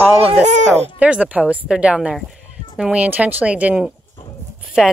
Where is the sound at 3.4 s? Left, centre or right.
Right.